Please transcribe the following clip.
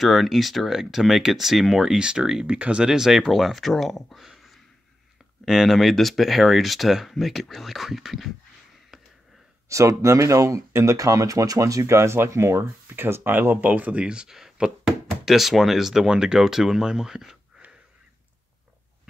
An Easter egg to make it seem more Eastery, because it is April after all. And I made this bit hairy just to make it really creepy. So let me know in the comments which ones you guys like more, because I love both of these, but this one is the one to go to in my mind.